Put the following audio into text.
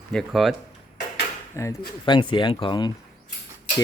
เดี๋ยวขอ ฟังเสียงของ